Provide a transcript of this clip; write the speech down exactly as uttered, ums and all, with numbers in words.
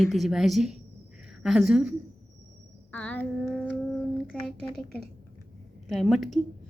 मेथीची भाजी. अजून? अजून काहीतरी कर. काय, मटकी?